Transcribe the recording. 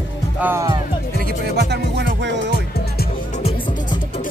El equipo, va a estar muy bueno el juego de hoy.